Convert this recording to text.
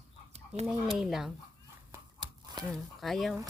Hinay-hinay lang. Kaya.